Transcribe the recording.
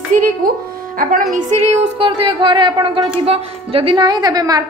ମିସିରିକୁ ଆପଣ ମିସିରି ୟୁଜ୍ କରୁଥିବେ, ଘରେ ଆପଣଙ୍କର ଥିବ, ଯଦି ନାହିଁ ତେବେ।